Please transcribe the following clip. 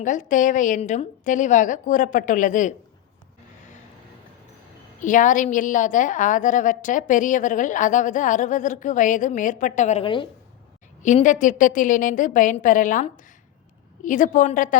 தேவை என்றும் தெளிவாக கூறப்பட்டுள்ளது. யாரும் இல்லாத ஆதரவற்ற பெரியவர்கள், அதாவது 60ற்கு வயது மேற்பட்டவர்கள் இந்த திட்டத்தில் இணைந்து பயன்பெறலாம். இது போன்ற.